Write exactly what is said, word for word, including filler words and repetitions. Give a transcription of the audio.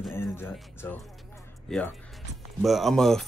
And so yeah. But I'm a.